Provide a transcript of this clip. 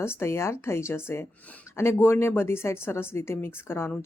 તૈયાર થઈ જશે. અને ગોળને બધી સાઈડ સરસ રીતે મિક્સ કરવાનું.